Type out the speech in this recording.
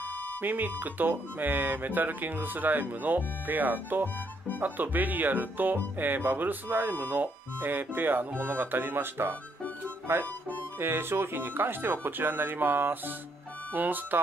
ミミックと、メタルキングスライムのペアと、あとベリアルと、バブルスライムの、ペアのものが足りました。はい、商品に関してはこちらになります。モンスター。